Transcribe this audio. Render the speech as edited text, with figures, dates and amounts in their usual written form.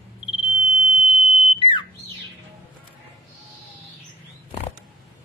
(no speech)